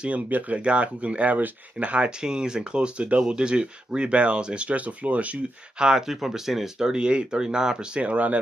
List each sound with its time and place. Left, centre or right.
0.3 s speech: right
0.6 s speech: right
4.6 s speech: right
5.8 s speech: centre
6.9 s speech: right